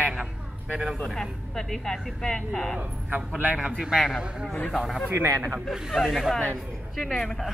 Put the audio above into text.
ป้งครับแป้งแนะนำตัวหน่อยครับ สวัสดีค่ะ ชื่อแป้งค่ะ ครับคนแรกนะครับชื่อแป้งนะครับอันนี้คนที่สองนะครับชื่อแนนนะครับสวัสดีนะครับแนน ชื่อแนนค่ะ